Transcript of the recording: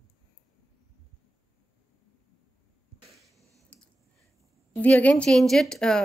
We again change it.